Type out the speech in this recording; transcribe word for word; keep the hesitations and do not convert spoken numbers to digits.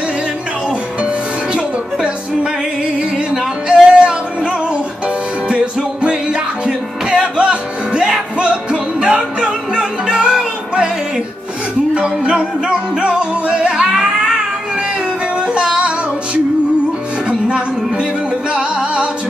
No, you're the best man I've ever known. There's no way I can ever, ever come. No, no, no, no way. No, no, no, no way. I'm living without you. I'm not living without you.